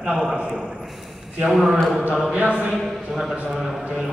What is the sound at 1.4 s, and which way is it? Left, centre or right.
Speech, centre.